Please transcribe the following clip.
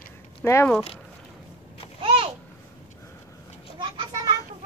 Né, amor? Ei!